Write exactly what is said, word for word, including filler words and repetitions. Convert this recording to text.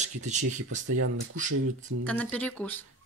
Какие-то чехи постоянно кушают. Это на перекус.